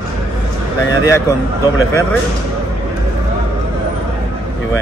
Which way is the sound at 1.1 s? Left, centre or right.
Centre.